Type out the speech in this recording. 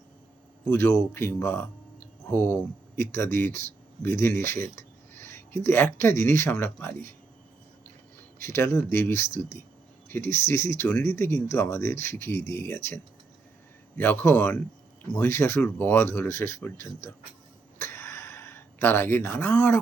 পুজো কিংবা হোম ইত্যাদির বিধিনিষেধ, কিন্তু একটা জিনিস আমরা পারি, সেটা হলো দেবী স্তুতি। সেটি শ্রী শ্রী চণ্ডীতে কিন্তু আমাদের শিখিয়ে দিয়ে গেছেন। যখন মহিষাসুর বধ হলো শেষ পর্যন্ত, তার আগে নানা